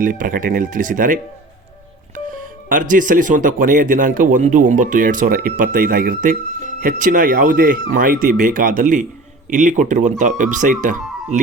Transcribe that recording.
ಪ್ರಕಟಣೆಯಲ್ಲಿ ತಿಳಿಸಿದ್ದಾರೆ. ಅರ್ಜಿ ಸಲ್ಲಿಸುವಂಥ ಕೊನೆಯ ದಿನಾಂಕ 1-9-2025 ಆಗಿರುತ್ತೆ. ಹೆಚ್ಚಿನ ಯಾವುದೇ ಮಾಹಿತಿ ಬೇಕಾದಲ್ಲಿ ಇಲ್ಲಿ ಕೊಟ್ಟಿರುವಂಥ ವೆಬ್ಸೈಟ್.